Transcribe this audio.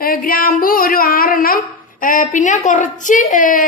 ഗ്രാമ്പു ഒരു 6 എണ്ണം, പിന്നെ കുറച്ച്